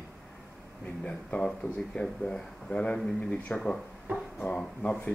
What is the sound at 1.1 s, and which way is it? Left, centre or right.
Speech, centre.